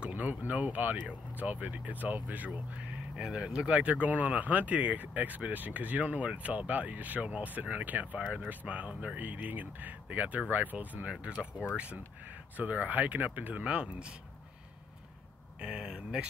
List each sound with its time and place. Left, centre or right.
0.1 s speech: right
3.2 s speech: centre
15.6 s speech: centre